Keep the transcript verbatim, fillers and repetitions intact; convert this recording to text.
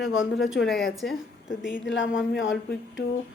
গন্ধটা চলে গেছে। তো দিয়ে দিলাম আমি অল্প একটু।